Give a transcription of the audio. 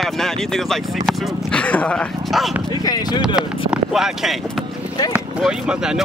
5'9". These niggas like 6'2". He can't shoot though. Why I can't? Can't. Boy, you must not know.